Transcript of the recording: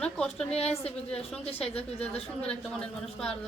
অনেক কষ্ট নিয়ে আসছে বিটির সঙ্গে সাইজা খুঁজে যে সুন্দর একটা মনের মানুষ পাওয়ার।